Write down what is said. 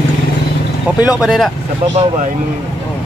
Popilo pa din na. Sa babaw ba imong.